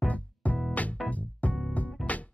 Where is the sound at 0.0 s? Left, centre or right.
Left.